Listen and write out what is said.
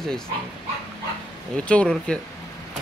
있습니다. 이쪽으로 이렇게.